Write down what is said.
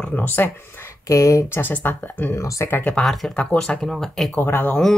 no sé, que ya se está, no sé, que hay que pagar cierta cosa que no he cobrado aún.